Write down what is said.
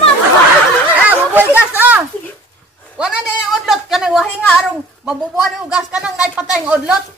Ah, buboy gas ah. Wala na yung udlot kanang wahi nga arong mabubuan yung gas kanang naipatay ang udlot.